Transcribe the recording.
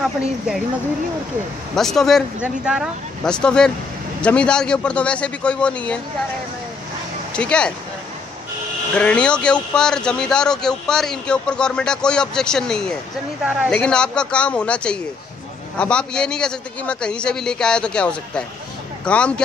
अपनी दिहाड़ी मजदूरी और के। बस तो फिर जमींदारा। बस तो फिर जमींदार के ऊपर तो वैसे भी कोई वो नहीं है, ठीक है। गृहिणियों के ऊपर, जमींदारों के ऊपर, इनके ऊपर गवर्नमेंट का कोई ऑब्जेक्शन नहीं है, लेकिन आपका काम होना चाहिए। अब आप ये नहीं कह सकते कि मैं कहीं से भी लेके आया तो क्या हो सकता है। काम क्या।